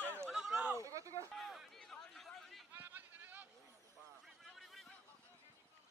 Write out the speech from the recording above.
Toca, toca.